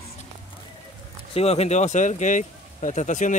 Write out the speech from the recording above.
Sí, bueno, gente, vamos a ver qué hay para esta estación.